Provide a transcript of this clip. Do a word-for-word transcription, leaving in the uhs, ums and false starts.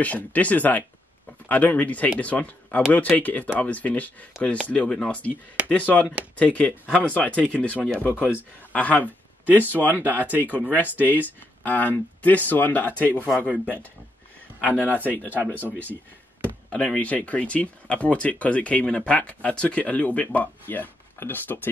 This is like, I don't really take this one. I will take it if the other's finished because it's a little bit nasty. This one, take it. I haven't started taking this one yet because I have this one that I take on rest days and this one that I take before I go to bed. And then I take the tablets, obviously. I don't really take creatine. I brought it because it came in a pack. I took it a little bit, but yeah, I just stopped taking.